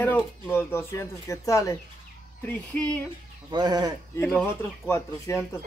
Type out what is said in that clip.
Los 200 quetzales. Trijín. Y los otros 400.